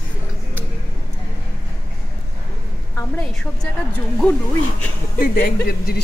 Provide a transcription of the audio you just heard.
আমরা এসব জায়গার যোগ্য নই। তুই দেখ জিনিস।